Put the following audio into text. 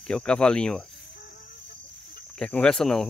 Aqui é o cavalinho, ó. Quer conversa não.